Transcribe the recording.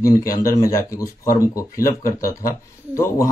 दिन के अंदर में जाके उस फॉर्म को फिलअप करता था तो वहाँ।